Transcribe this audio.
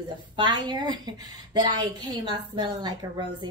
The fire that I came out smelling like a rose.